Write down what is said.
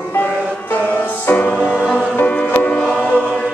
Let the Son of God.